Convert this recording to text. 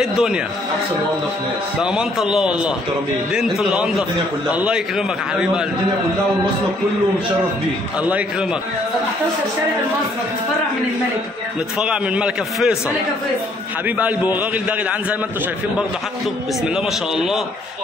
الدنيا؟ أحسن وانضف ناس. بأمانة الله والله. محترمين. انت دي انتوا اللي انضف. نورت الدنيا كلها. الله يكرمك يا حبيب قلبي. الدنيا كلها والمصمت كله متشرف بيه. الله يكرمك. 17 شارع المصرف، متفرع من الملكة. متفرع من ملكة فيصل. ملكه فيصل. حبيب قلبي، والراجل ده يا جدعان زي ما أنتم شايفين برضه حاجته بسم الله ما شاء الله.